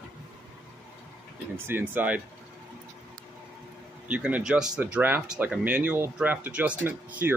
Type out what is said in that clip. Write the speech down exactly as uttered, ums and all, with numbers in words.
You can see inside. You can adjust the draft, like a manual draft adjustment here.